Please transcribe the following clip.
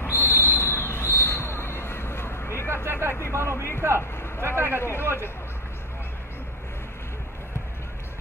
Mika, čekaj ti malo, Mika! Čekaj ga ti dođe.